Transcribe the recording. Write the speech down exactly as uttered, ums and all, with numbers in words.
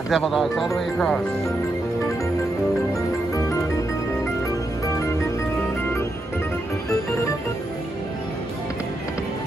Devil Dogs all the way across.